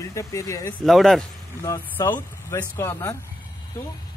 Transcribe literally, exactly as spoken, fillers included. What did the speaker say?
Built up area is Louder. North south west corner to.